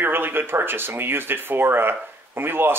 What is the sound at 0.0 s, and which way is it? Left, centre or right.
Speech, right.